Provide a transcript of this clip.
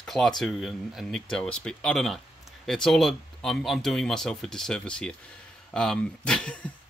Klaatu and Nikto are speak. I don't know. It's all I'm doing myself a disservice here.